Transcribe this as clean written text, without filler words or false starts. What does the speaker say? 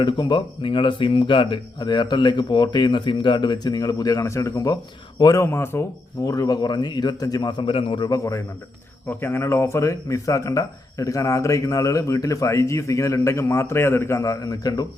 എടുക്കുമ്പോൾ നിങ്ങളുടെ SIM card, അത് എയർടെല്ലിലേക്ക് പോർട്ട് ചെയ്യുന്ന സിം കാർഡ് വെച്ച് നിങ്ങൾ പുതിയ കണക്ഷൻ എടുക്കുമ്പോൾ ഓരോ മാസവും 100 രൂപ കുറഞ്ഞ് 25 മാസം വരെ 100 രൂപ കുറയുന്നുണ്ട്. ഓക്കെ, അങ്ങനെയുള്ള ഓഫർ മിസ്സാക്കണ്ട. എടുക്കാൻ ആഗ്രഹിക്കുന്ന ആളുകൾ വീട്ടിൽ 5G signal ഉണ്ടെങ്കിൽ മാത്രമേ അത് എടുക്കാൻ നിൽക്കണ്ടൂ.